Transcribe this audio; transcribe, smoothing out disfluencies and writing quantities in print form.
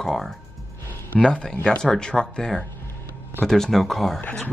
Car. Nothing. That's our truck there. But there's no car. That's